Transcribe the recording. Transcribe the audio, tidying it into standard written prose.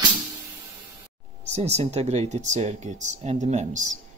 Since integrated circuits and MEMS